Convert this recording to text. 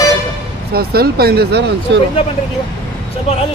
Sir, ಸ್ವಲ್ಪ ಹಿಂದೆ sir, ಒಂಚೂರು. ಹಿಂದೆ ಬನ್ರಿ ನೀವು ಸ್ವಲ್ಪ. ರಾಜೇಶ್.